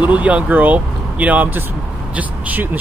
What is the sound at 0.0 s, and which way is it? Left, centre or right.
Speech, centre.